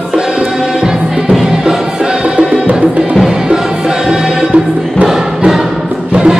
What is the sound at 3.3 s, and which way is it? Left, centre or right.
Music, centre.